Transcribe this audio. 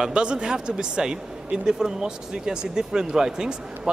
Doesn't have to be same. In different mosques you can see different writings, but